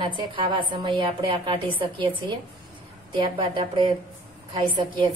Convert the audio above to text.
છે. ખાવા સમયે આપણે આ કાઢી શકીએ છીએ, ત્યારબાદ આપણે ખાઈ શકીએ.